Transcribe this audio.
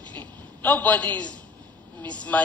Nobody is mismanaging.